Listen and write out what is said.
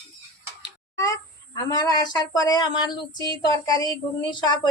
আমার আসার পরে আমার লুচি তরকারি ঘুগনি সব।